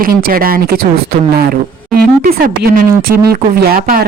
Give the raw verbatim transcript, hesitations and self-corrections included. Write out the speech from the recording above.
కలిగించడానికి చూస్తున్నారు. ఇంటి సభ్యుని నుంచి మీకు వ్యాపార.